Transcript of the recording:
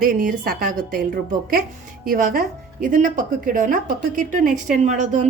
ನೀರು ಸಾಕಾಗುತ್ತೆ ಇಲ್ಲಿ ರುಬ್ಬೋಕ್ಕೆ. ಇವಾಗ ಇದನ್ನು ಪಕ್ಕಕ್ಕಿಡೋಣ. ಪಕ್ಕಕ್ಕಿಟ್ಟು ನೆಕ್ಸ್ಟ್ ಏನು ಮಾಡೋದು?